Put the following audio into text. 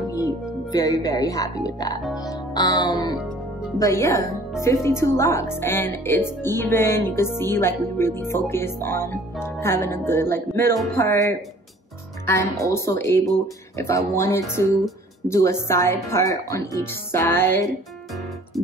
Be very, very happy with that. But yeah, 52 locks, and it's even. You can see like we really focused on having a good like middle part. I'm also able, if I wanted to, do a side part on each side.